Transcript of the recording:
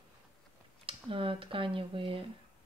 Тканевые.